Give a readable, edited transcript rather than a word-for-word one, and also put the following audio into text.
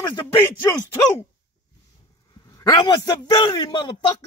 Is the beet juice too. And I want civility, motherfucker.